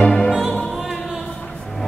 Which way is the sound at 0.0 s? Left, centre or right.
Centre.